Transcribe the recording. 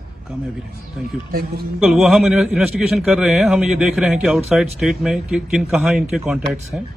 कामयाबी रहेंगे। Thank you. Thank you. बिल्कुल, वो हम इन्वेस्टिगेशन कर रहे हैं। हम ये देख रहे हैं कि आउटसाइड स्टेट में कि किन कहाँ इनके कॉन्टैक्ट्स हैं।